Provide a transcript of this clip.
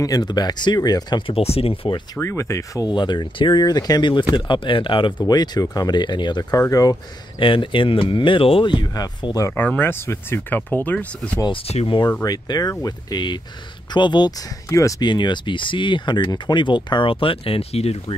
Into the back seat, we have comfortable seating for three with a full leather interior that can be lifted up and out of the way to accommodate any other cargo. And in the middle, you have fold-out armrests with two cup holders, as well as two more right there with a 12-volt USB and USB-C, 120-volt power outlet, and heated rear.